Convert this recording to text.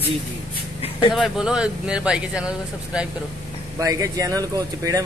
जी जी। अच्छा भाई बोलो, मेरे भाई के चैनल को सब्सक्राइब करो। भाई के चैनल को चपेड़े।